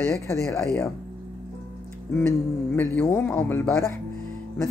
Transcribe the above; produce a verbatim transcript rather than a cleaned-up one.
هذه الأيام من من اليوم أو من البارح.